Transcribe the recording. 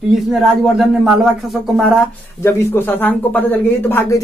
तो इसने राजवर्धन ने मालवा के शासक को मारा। जब इसको शशांक को पता चल गई तो भाग गई।